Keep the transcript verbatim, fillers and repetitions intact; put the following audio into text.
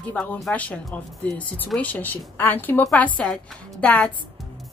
Give her own version of the situationship. And Kimoprah said that.